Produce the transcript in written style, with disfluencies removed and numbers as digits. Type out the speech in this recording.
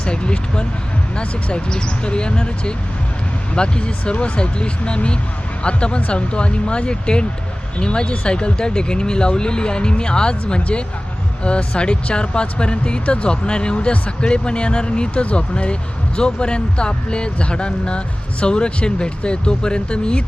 Cyclist पण, Nashik cyclist तर येणारच आहे. बाकीचे सर्व सायकलिस्टना मी आत्ता पण सांगतो. आणि माझे टेंट आणि माझी सायकल त्या ठिकाणी मी लावलेली आहे आणि मी आज म्हणजे 4:30-5पर्यंत इथंच झोपणार आहे. उद्या सकाळी पण येणार आणि इथंच झोपणार आहे. जोपर्यंत आपले झाडांना संरक्षण भेटतं आहे तोपर्यंत मी.